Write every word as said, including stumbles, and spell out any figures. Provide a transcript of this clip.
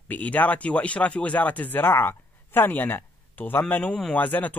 بإدارة وإشراف وزارة الزراعة. ثانيا، تضمن موازنة.